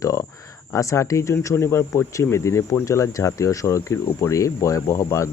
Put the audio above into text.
আজ 8 জুন শনিবার পশ্চিম মেদিনীপুর জেলার জাতীয় সড়কের উপরে ভয়াবহ বাস।